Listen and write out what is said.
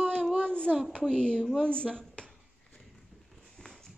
What's up with you? What's up?